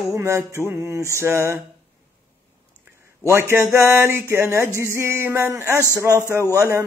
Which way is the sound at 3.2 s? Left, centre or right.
Right.